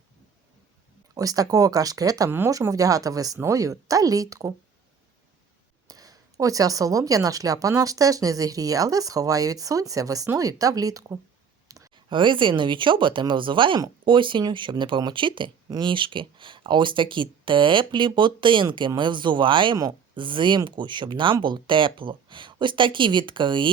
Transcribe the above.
Ось такого кашкета ми можемо вдягати весною та літку. Оця солом'яна шляпа нас теж не зігріє, але сховає від сонця весною та влітку. Резинові чоботи ми взуваємо осінню, щоб не промочити ніжки. А ось такі теплі ботинки ми взуваємо взимку, щоб нам було тепло. Ось такі відкриті.